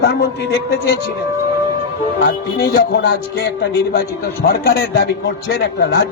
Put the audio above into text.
প্রধানমন্ত্রী দেখতে চেয়েছিলেন। আর তিনি যখন আজকে একটা নির্বাচিত সরকারের দাবি করছেন, একটা রাজ্য।